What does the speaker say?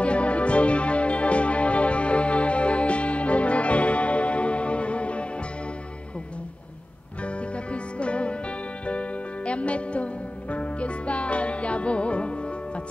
Siamo vicini. Comunque ti capisco e ammetto che sbagliavo.